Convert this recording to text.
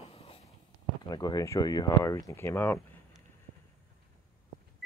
I'm gonna go ahead and show you how everything came out.